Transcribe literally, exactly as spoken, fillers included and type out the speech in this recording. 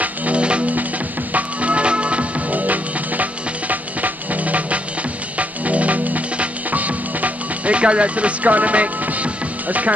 It goes out to the Sky and Mick. As